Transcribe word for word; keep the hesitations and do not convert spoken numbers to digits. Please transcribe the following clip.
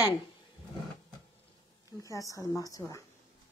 Amek ara s-xedmeɣ tura?